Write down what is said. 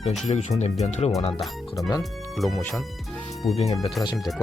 연출력이 좋은 ambient를 원한다. 그러면 글로모션 moving ambient를 하시면 될 것.